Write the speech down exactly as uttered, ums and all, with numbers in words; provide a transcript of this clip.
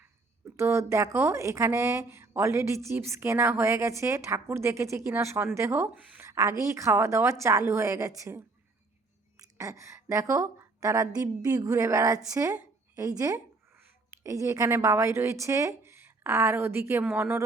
তো দেখো এখানে অলরেডি চিপস কেনা হয়ে গেছে, ঠাকুর দেখেছে কিনা সন্দেহ, আগেই খাওয়া দাওয়া চালু হয়ে গেছে। দেখো তারা দিব্যি ঘুরে বেড়াচ্ছে। এই যে এই যে এখানে বাবাই রয়েছে, আর ওদিকে মনোর।